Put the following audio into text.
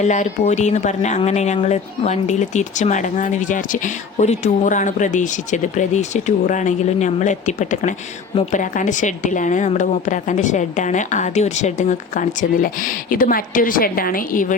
എല്ലാവരും പോരീന്ന് പറഞ്ഞ് അങ്ങനെ ഞങ്ങൾ വണ്ടിയിൽ തിരിച്ച് മടങ്ങാമെന്ന് വിചാരിച്ച് ഒരു ടൂറാണ് പ്രതീക്ഷിച്ചത്. പ്രതീക്ഷിച്ച ടൂറാണെങ്കിലും നമ്മൾ എത്തിപ്പെട്ടേക്കണ മൂപ്പരാക്കാന്റെ ഷെഡിലാണ്. നമ്മുടെ മൂപ്പരാക്കാന്റെ ഷെഡാണ്. ആദ്യം ഒരു ഷെഡ് നിങ്ങൾക്ക് കാണിച്ചു തന്നില്ലേ, ഇത് മറ്റൊരു ഷെഡാണ്. ഇവിടെ.